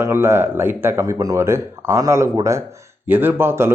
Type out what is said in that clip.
படங்களில் லைட்டாக கம்மி பண்ணுவார். ஆனாலும் கூட எதிர்பார்த்த அளவுக்கு.